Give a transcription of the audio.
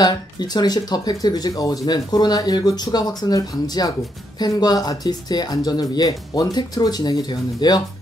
2020 더 팩트 뮤직 어워즈는 코로나19 추가 확산을 방지하고 팬과 아티스트의 안전을 위해 언택트로 진행이 되었는데요.